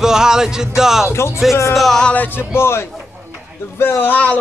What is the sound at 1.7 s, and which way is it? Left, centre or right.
Music, centre.